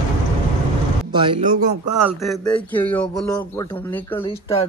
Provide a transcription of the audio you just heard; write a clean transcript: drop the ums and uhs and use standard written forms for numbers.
भाई लोगों, काल थे देखियो यो ब्लॉग बठूं निकल स्टार्ट।